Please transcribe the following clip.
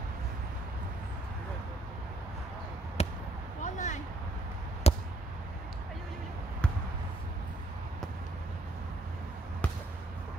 1-9.